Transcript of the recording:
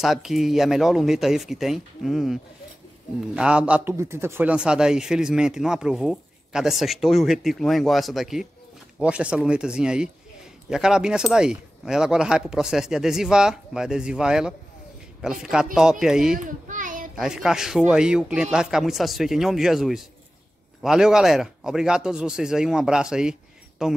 Sabe que é a melhor luneta aí que tem. A tubo de tinta que foi lançada aí, felizmente, não aprovou. Cada dessas torres, o retículo não é igual a essa daqui. Gosto dessa lunetazinha aí. E a carabina é essa daí. Ela agora vai pro processo de adesivar. Vai adesivar ela, pra ela ficar top aí. Aí ficar show aí, o cliente vai ficar muito satisfeito, em nome de Jesus. Valeu, galera. Obrigado a todos vocês aí. Um abraço aí. Tamo.